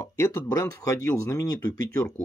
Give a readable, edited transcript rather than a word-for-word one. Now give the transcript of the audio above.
Этот бренд входил в знаменитую пятерку.